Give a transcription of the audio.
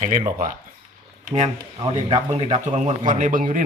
ให้เล่นบ่พ่อ แม่นเอาเลขดับเบิ่งเลขดับส่วนงวดก่อนในเบิ่งอยู่ดิ